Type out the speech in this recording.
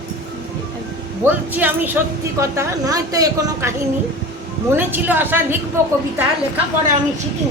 বলছি আমি সত্যি কথা, নয়তো এ কোনো কাহিনী। মনে ছিল আশা লিখব কবিতা, লেখাপড়া আমি শিখিনি।